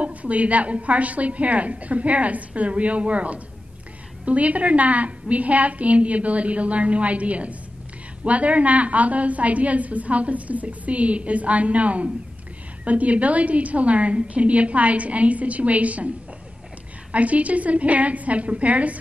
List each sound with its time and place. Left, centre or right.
0.0 s a woman's voice: right
17.1 s a woman's voice: right